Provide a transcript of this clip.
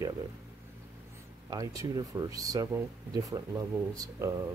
Together. I tutor for several different levels of